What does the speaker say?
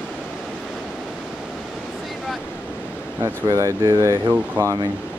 That's where they do their hill climbing.